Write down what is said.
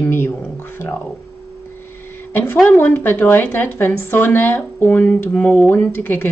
Meerjungfrau. Ein Vollmond bedeutet, wenn Sonne und Mond